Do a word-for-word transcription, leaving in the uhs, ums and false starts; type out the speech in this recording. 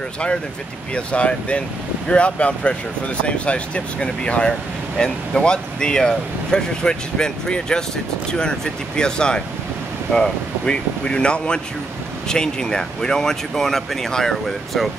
Is higher than fifty P S I, then your outbound pressure for the same size tip is gonna be higher. And the what the uh, pressure switch has been pre-adjusted to two hundred fifty P S I. Uh, we, we do not want you changing that. We don't want you going up any higher with it. So.